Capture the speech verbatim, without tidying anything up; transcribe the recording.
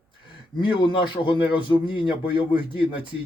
Міру нашого нерозуміння бойових дій на цій.